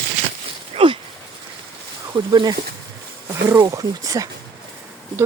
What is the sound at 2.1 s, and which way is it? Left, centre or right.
Speech, right.